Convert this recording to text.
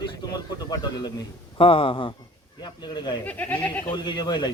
दिवशी तुम्हाला फोटो पाठवलेला मी. हां हां हां ही आपल्याकडे गाय आहे, ही कौलगेच्या बैलाची.